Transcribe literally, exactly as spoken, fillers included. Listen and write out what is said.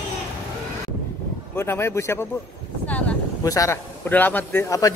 Bu, namanya Bu siapa, Bu? Sarah. Bu Sarah. Udah lama apa?